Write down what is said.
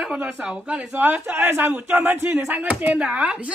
我多少？我跟你说，这235专门吃你三个煎的啊！你是。